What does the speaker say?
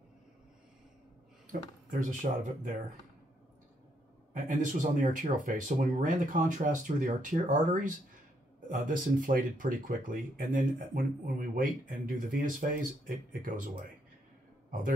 Oh, there's a shot of it there. And this was on the arterial phase. So when we ran the contrast through the arteries, this inflated pretty quickly. And then when we wait and do the venous phase, it goes away. Oh,